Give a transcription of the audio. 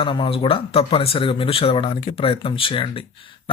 నమాజ్ కూడా తప్పనిసరిగా మీరు చదవడానికి ప్రయత్నం చేయండి.